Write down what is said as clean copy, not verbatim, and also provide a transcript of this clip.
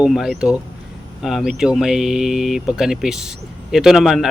Luma ito, medyo may pagkanipis. Ito naman.